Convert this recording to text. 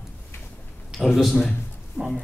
あれですね。